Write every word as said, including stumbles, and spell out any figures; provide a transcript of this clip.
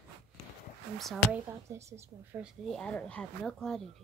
I'm sorry about this. This is my first video. I don't have no clue how to do.